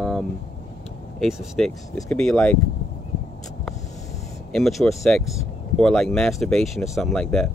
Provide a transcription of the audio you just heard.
Ace of Sticks. This could be like immature sex or like masturbation or something like that.